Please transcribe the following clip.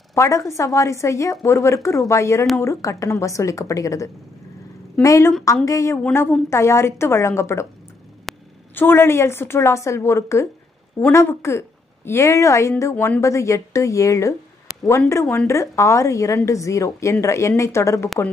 படகு சவாரி செய்ய ஒருவருக்கு ரூபாய் 200 கட்டணம் வசூலிக்கப்படுகிறது. மேலும் அங்கேயே உணவும் தயாரித்து வழங்கப்படும். சூழலியல் சுற்றுலா செல்வோருக்கு உணவுக்கு 7598711620 என்ற எண்ணை தொடர்பு கொண்டு.